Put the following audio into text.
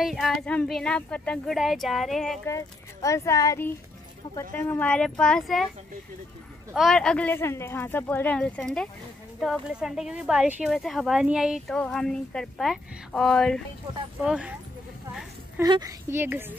आज हम बिना पतंग उड़ाए जा रहे हैं घर, और सारी पतंग हमारे पास है। और अगले संडे, हाँ सब बोल रहे हैं अगले संडे, तो अगले संडे क्योंकि बारिश की वजह से हवा नहीं आई तो हम नहीं कर पाए। और वो ये।